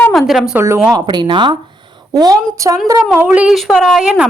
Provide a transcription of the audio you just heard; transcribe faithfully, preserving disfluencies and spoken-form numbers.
மந்திரம் சொல்லுவோம் அப்படின்னா, ஓம் சந்திர மௌலீஸ்வராய நம.